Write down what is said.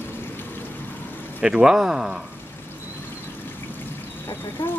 Edouard.